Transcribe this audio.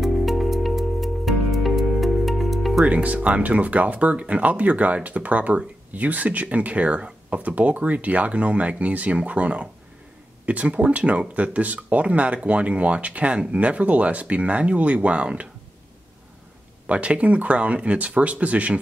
Greetings, I'm Tim of Govberg, and I'll be your guide to the proper usage and care of the Bulgari Diagono Magnesium Chrono. It's important to note that this automatic winding watch can nevertheless be manually wound by taking the crown in its first position.